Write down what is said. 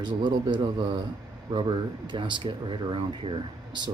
There's a little bit of a rubber gasket right around here. So